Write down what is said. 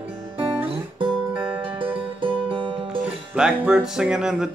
Blackbird singing in the